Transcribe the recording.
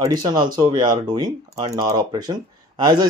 Addition also we are doing and NOR operation. As I